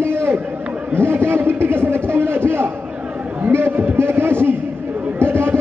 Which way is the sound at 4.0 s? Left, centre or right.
Right.